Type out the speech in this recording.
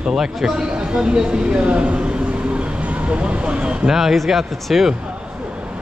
Electric. I thought he had the 1.0. No, he's got the 2.